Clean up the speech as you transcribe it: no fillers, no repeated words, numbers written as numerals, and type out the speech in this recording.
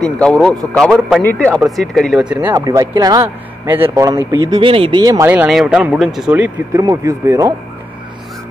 கவரோ so cover பண்ணிவிட்டு அப்புறம் seat கடியில் வச்சுருங்க. அப்படி வைக்கலைன்னா மேஜர் ப்ராப்ளம் தான். இப்போ இதுவே நான் இதையே மழையில் நனைய விட்டாலும் முடிஞ்சு சொல்லி திரும்ப ஃபியூஸ் போயிடும்.